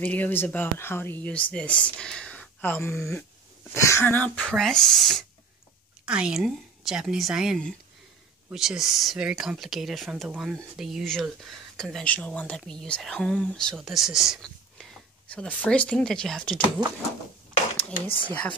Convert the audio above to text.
Video is about how to use this Panapress iron, Japanese iron, which is very complicated from the usual conventional one that we use at home. So the first thing that you have to do is you have